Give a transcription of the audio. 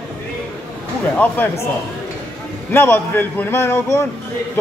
خوبه، آفرین پسر. نباید ول کنی. من نگاه کن.